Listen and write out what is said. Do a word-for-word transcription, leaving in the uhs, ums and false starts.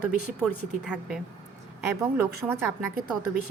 বেশি পরিচিতি থাকবে এবং লোকসমাজ আপনাকে তত বেশি।